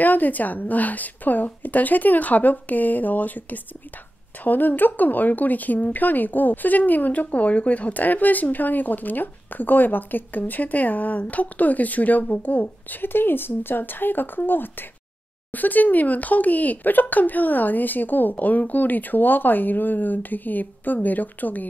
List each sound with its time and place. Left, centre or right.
0.0 s speech: left